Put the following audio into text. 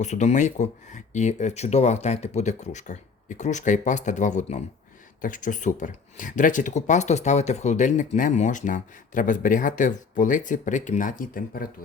Посудомийку, і чудова, знаєте, буде кружка. І кружка, і паста два в одному. Так що супер. До речі, таку пасту ставити в холодильник не можна. Треба зберігати в полиці при кімнатній температурі.